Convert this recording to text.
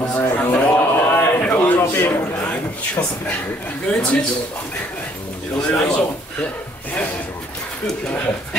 Inverts it. Stays on.